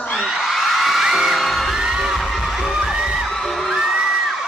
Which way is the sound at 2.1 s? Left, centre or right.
Centre.